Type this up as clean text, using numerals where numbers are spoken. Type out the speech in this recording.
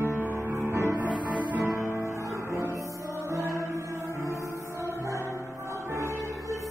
Jerusalem, Jerusalem, how greatly.